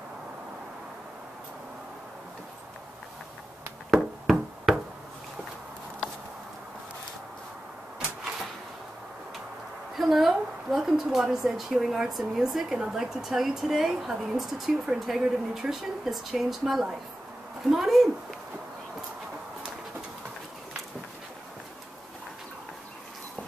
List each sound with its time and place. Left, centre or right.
3.9 s music: centre
9.9 s a woman's voice: centre